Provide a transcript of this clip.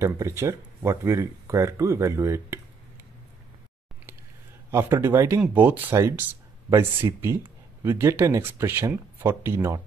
Temperature what we require to evaluate. After dividing both sides by Cp, we get an expression for T naught.